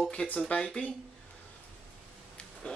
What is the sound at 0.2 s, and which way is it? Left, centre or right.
Speech, left.